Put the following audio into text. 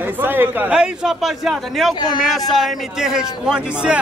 É isso aí, cara. É isso, rapaziada. Nel começa, a MT responde, certo?